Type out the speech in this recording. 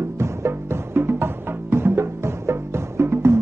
(no speech)